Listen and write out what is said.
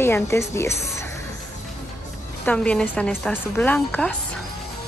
Y antes 10. También están estas blancas.